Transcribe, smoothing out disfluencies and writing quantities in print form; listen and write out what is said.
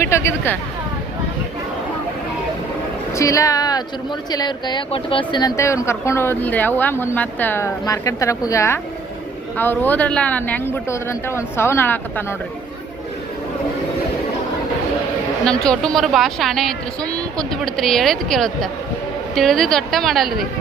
ಬಿಟ್ಟು ಹೋಗಿದ್ಕ ಚೀಲ, ಚುರ್ಮುರು ಚೀಲ ಇವ್ರ ಕೈಯಾಗ ಕೊಟ್ಟು ಕಳಿಸ್ತೀನಂತ ಇವ್ರನ್ನ ಕರ್ಕೊಂಡು ಹೋದ್ರಿ ಅವ್ವ. ಮುಂದೆ ಮತ್ತೆ ಮಾರ್ಕೆಟ್ ತರಕ್ಕೆ ಹೋಗ್ಯಾಳ. ಅವ್ರು ಹೋದ್ರಲ್ಲ, ನಾನು ಹೆಂಗೆ ಬಿಟ್ಟು ಹೋದ್ರಂತ ಒಂದು ಸಾವು ನಾಳಾಕತ್ತ ನೋಡ್ರಿ. ನಮ್ಮ ಚೋಟು ಮರು ಭಾಳ ಶಾಣೆ ಐತ್ರಿ, ಸುಮ್ ಕುಂತು ಬಿಡ್ತ್ರಿ, ಹೇಳಿದ್ ಕೇಳುತ್ತೆ, ತಿಳಿದಿದ್ದು ಒಟ್ಟ ಮಾಡಲ್ರಿ.